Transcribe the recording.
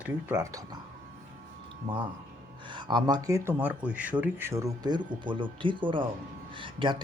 প্রার্থনা। মা, আমাকে তোমার ঐশ্বরিক স্বরূপের উপলব্ধি করাও, যাতে।